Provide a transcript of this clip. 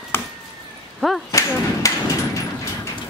А, все.